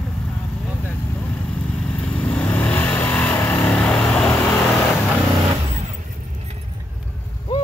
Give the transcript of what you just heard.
Of that.